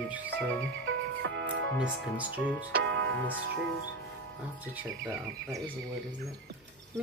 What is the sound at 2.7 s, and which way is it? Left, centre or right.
Music, right.